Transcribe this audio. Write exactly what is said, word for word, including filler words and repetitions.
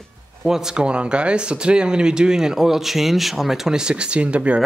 What's going on, guys? So today I'm going to be doing an oil change on my twenty sixteen W R